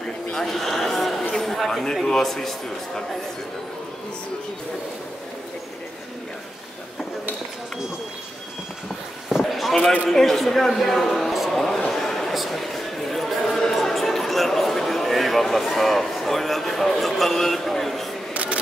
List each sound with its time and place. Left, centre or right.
0.3 s a sound: centre
2.1 s a man's voice: centre
9.4 s basketball bounce: centre
10.0 s speech: centre
11.9 s a sound: centre
18.3 s single-lens reflex camera: right